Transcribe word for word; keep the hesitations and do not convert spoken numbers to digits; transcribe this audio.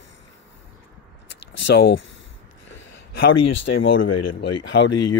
So how do you stay motivated? Like, how do you